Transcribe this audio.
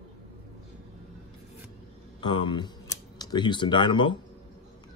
The Houston Dynamo.